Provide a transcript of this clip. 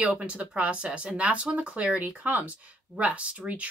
Open to the process. And that's when the clarity comes. Rest, retreat.